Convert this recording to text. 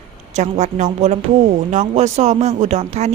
จังหวัดหนองบัวลำภู หนองวัวซอ เมืองอุดรธานี